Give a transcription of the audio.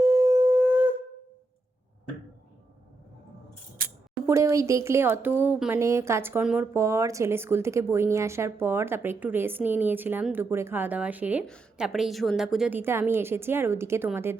দুপুরে ওই দেখলে অত মানে কাজকর্মর পর ছেলে স্কুল থেকে বই নিয়ে আসার পর তারপরে একটু রেস্ট নিয়ে নিয়েছিলাম দুপুরে খাওয়া দাওয়া সেরে। তারপরে এই সন্ধ্যা পুজো দিতে আমি এসেছি। আর ওদিকে তোমাদের।